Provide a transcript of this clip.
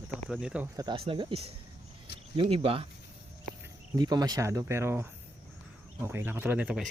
Ito, katulad nito, tataas na guys. Yung iba, hindi pa masyado pero okay lang. Katulad nito guys.